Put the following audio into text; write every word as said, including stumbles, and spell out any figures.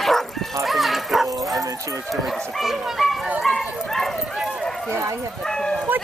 Hopping in the pool, and then she looks really disappointed. Yeah, I have the pool.